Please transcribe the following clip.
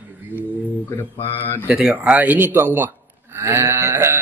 View ke depan. Kita tengok. Ha, ini tuan rumah. Ha.